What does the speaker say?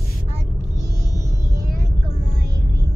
Aquí era como.